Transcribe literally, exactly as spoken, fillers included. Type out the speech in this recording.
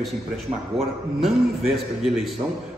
Esse empréstimo agora, não em véspera de eleição.